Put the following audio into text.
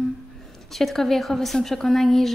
Świadkowie Jehowy są przekonani,